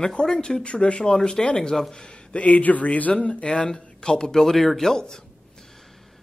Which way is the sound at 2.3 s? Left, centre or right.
Left.